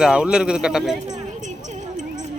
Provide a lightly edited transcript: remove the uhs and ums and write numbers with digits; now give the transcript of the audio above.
உள்ள இருக்குது கட்டப்பை.